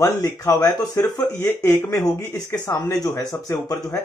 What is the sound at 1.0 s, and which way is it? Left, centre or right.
Speech, left.